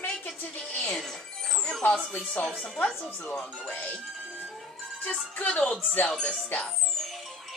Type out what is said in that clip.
Make it to the end and possibly solve some puzzles along the way. Just good old Zelda stuff.